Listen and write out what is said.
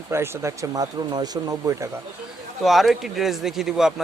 প্রাইসটা থাকছে মাত্র 990 টাকা। তো আরও একটি ড্রেস দেখিয়ে দিব আপনাদের।